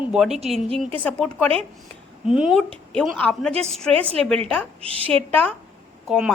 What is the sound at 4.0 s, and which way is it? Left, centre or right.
Speech, right.